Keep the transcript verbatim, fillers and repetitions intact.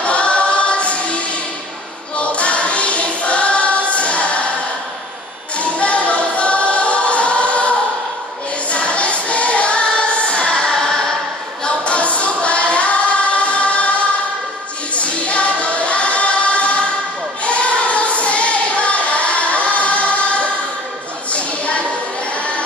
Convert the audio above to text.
Pode roubar minha infância, o meu louvor, exala a esperança. Não posso parar de te adorar. Eu não sei parar de te adorar.